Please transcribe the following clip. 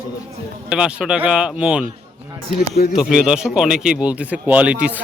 500 টাকা মন। তো প্রিয় দর্শক, অনেকেই বলতেছে কোয়ালিটি।